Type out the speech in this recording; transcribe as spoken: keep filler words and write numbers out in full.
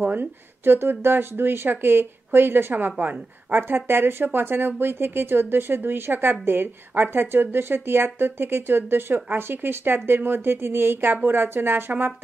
চতুর্দশ দুই শকে হইল সমাপন। অর্থাৎ তেরোশো পঁচানব্বই থেকে চোদ্দশো দুই শতাব্দের, অর্থাৎ চোদ্দশো তিয়াত্তর থেকে চোদ্দশো আশি খ্রিস্টাব্দের মধ্যে তিনি এই কাব্য রচনা সমাপ্ত।